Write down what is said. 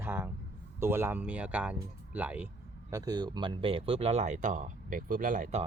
ทางตัวลำมีอาการไหล ก็คือมันเบรกปุ๊บแล้วไหลต่อ เบรกปุ๊บแล้วไหลต่อ